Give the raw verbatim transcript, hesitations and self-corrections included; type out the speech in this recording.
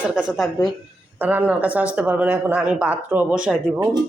কাছে থাকবে, রান্নার কাছে আসতে পারবে না। এখন আমি ভাতটাও বসাই দিব।